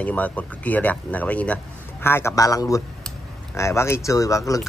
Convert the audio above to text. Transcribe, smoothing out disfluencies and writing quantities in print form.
Nhưng mà còn cực kỳ là đẹp này các bác nhìn đây, hai cặp ba lăng luôn. Đấy, bác ấy chơi bác lưng.